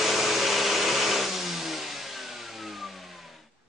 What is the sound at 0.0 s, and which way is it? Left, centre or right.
Vehicle, centre.